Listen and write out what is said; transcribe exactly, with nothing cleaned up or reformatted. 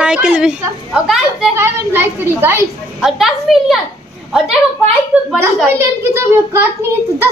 Cycle भी। और guys देखो लाइक करी गाइस और दस मिलियन और देखो बाइक तो दस मिलियन की तो औकात नहीं है तो दस।